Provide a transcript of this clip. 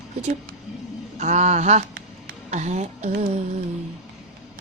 จึ๊บ อ่าฮะ อ่าฮะเออ